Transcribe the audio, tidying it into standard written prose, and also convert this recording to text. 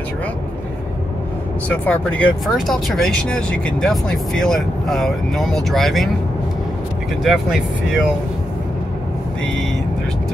Up. So far, pretty good. First observation is you can definitely feel it normal driving. You can definitely feel there's